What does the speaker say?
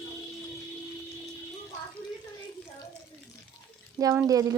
যেমন দিয়ে দিলাম।